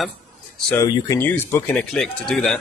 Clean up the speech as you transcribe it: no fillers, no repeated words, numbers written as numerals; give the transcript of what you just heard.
So you can use Book in a Click to do that.